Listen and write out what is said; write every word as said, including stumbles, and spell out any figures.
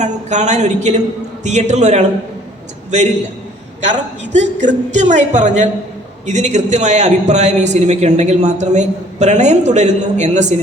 കാണാൻ ഒരിക്കലും തിയേറ്ററിൽ ഒരാളും വരില്ല. കാരണം ഇത് കൃത്യമായി പറഞ്ഞാൽ, ഇതിന് കൃത്യമായ അഭിപ്രായം ഈ സിനിമയ്ക്ക് ഉണ്ടെങ്കിൽ മാത്രമേ പ്രണയം തുടരുന്നു എന്ന സിനിമ.